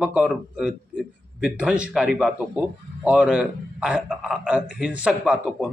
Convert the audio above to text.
और विध्वंसकारी बातों को और हिंसक बातों को।